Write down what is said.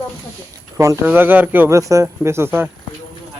ফ্রন্টের জায়গা আর কেউ বেচে বেচে চায়।